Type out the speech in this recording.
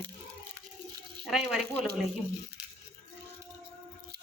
रविवारी बोलवलंय घेऊन.